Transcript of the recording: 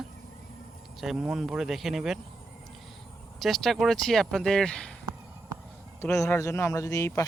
চাই মন ভরে দেখে নেবেন। চেষ্টা করেছি আপনাদের তুলে ধরার জন্য। আমরা যদি এই পাশ